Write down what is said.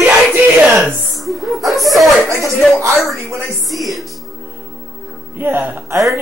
Ideas! I'm sorry, I just know irony when I see it. Yeah, irony.